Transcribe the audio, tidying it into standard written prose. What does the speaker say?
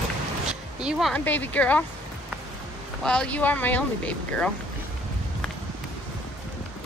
You want a baby girl? Well, you are my only baby girl.